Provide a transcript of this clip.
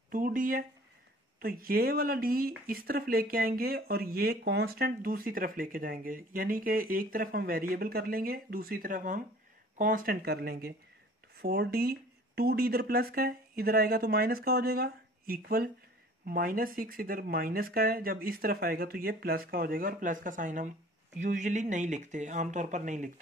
2d है, तो ये वाला d इस तरफ लेके आएंगे और ये कांस्टेंट दूसरी तरफ लेके जाएंगे, यानी कि एक तरफ हम वेरिएबल कर लेंगे, दूसरी तरफ हम कांस्टेंट कर लेंगे। 4d, 2d इधर प्लस का है, इधर आएगा तो माइनस का हो जाएगा, इक्वल -6 इधर माइनस का है, जब इस तरफ आएगा तो ये प्लस का हो जाएगा, और प्लस का साइन हम यूजुअली नहीं लिखते, आमतौर पर नहीं लिखते।